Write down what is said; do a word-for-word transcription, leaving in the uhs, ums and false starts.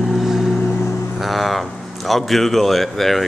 Um, I'll Google it. There we